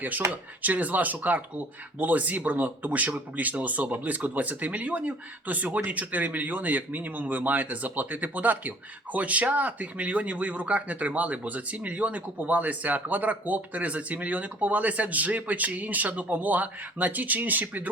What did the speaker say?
Якщо через вашу картку було зібрано, тому що ви публічна особа, близько 20 мільйонів, то сьогодні 4 мільйони, як мінімум, ви маєте заплатити податків. Хоча тих мільйонів ви і в руках не тримали, бо за ці мільйони купувалися квадрокоптери, за ці мільйони купувалися джипи чи інша допомога на ті чи інші підрозділи.